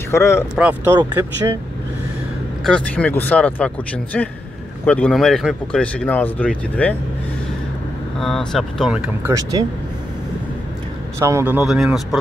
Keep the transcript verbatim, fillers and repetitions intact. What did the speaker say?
Хора, правя второ клипче. Кръстихме го Сара това кученце, което го намерихме покрай сигнала за другите две. А, сега пътуваме към къщи. Само дано да ни наспрат.